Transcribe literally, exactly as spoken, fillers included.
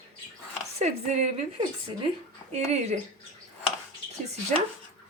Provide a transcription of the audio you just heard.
Sebzelerimin hepsini iri iri keseceğim.